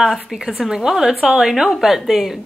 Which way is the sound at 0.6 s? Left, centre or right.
Centre.